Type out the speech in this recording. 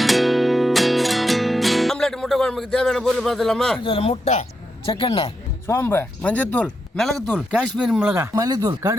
Omelette முட்டை குழம்புக்கு தேவையான பொருள் பார்த்துடலாமா? முட்டை, செக்கெண்ணெய், சோம்பு, மஞ்சத்தூள், மிளகுத்தூள், காஷ்மீர் மிளகாய், மல்லித்தூள், கடுகு.